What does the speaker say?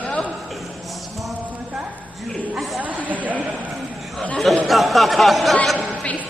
Wanna try? I feel like. Like face.